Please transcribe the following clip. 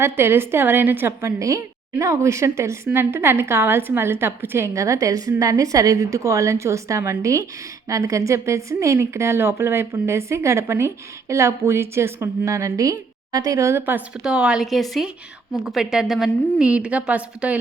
తెలిస్తే ఎవరైనా చెప్పండి. ఒక విషయం తెలిసిందంటే దాన్ని కావాల్సి మళ్ళీ తప్పు చేయం కదా, తెలిసిన దాన్ని సరిదిద్దుకోవాలని చూస్తామండి. అందుకని చెప్పేసి నేను ఇక్కడ లోపల వైపు ఉండేసి గడపని ఇలా పూజ చేసుకుంటున్నానండి. తర్వాత ఈరోజు పసుపుతో వాలికేసి ముగ్గు పెట్టేద్దామని నీట్గా పసుపుతో.